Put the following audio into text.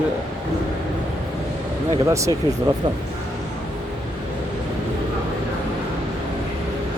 Ne kadar? 800 lira falan.